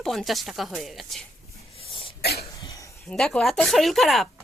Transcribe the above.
50 টাকা হয়ে গেছে। দেখো এত শরীর খারাপ।